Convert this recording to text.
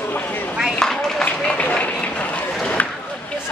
By modus operandi.